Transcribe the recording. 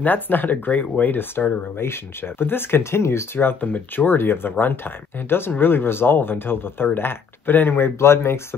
And that's not a great way to start a relationship. But this continues throughout the majority of the runtime, and it doesn't really resolve until the third act. But anyway, Blood makes the